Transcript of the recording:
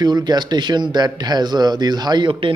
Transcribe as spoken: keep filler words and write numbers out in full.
Fuel gas station that has uh, these high octane.